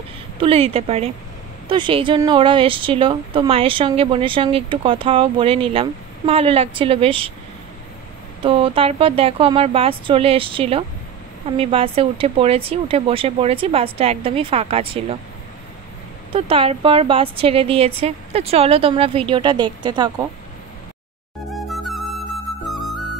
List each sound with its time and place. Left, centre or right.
0.4 s a woman's voice: centre
8.4 s a woman's voice: centre
16.3 s a woman's voice: centre
21.5 s music: centre